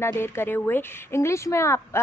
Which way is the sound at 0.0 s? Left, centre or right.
Left.